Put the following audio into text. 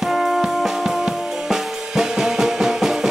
(no speech)